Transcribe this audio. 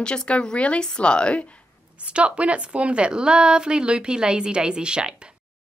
Just go really slow. Stop when it's formed that lovely loopy lazy daisy shape.